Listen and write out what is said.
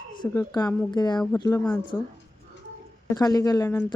सगळं काम वगैरे आवरलं माझं. खाली गेल्यानंतर.